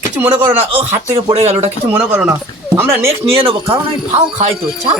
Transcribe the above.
কিছু মনে করো না, ও হাত থেকে পড়ে গেল ওটা, কিছু মনে করো না, আমরা নেক্সট নিয়ে নেবো, কারণ আমি ফাও খাই তো চা।